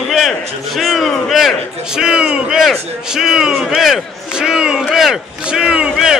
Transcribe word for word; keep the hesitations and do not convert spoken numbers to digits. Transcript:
Schubert, Schubert, Schubert, Schubert, Schubert.